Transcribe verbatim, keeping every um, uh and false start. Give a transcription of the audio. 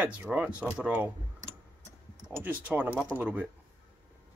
Right, so I thought I'll, I'll just tighten them up a little bit.